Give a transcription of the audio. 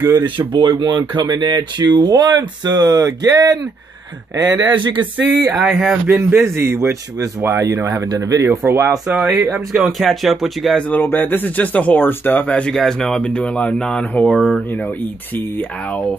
Good, it's your boy One coming at you once again. And as you can see, I have been busy, which was why, you know, I haven't done a video for a while. So I'm just going to catch up with you guys a little bit. This is just the horror stuff. As you guys know, I've been doing a lot of non-horror, you know, E.T., Alf,